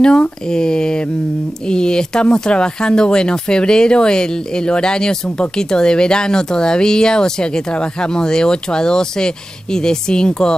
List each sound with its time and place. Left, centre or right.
0.0 s speech: centre